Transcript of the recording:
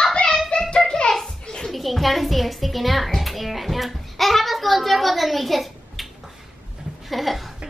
Sister kiss. You can kind of see her sticking out right there right now. Hey, how about go in circles and we kiss?